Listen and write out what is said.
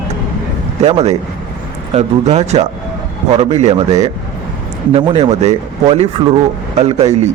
त्यामध्ये दुधाच्या फॉर्म्युल्यामध्ये, नमुन्यामध्ये पॉलिफ्लोरो अल्काइली.